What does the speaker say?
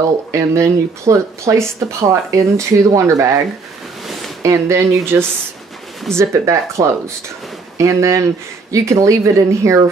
And then you place the pot into the Wonderbag, and then you just zip it back closed. And then you can leave it in here.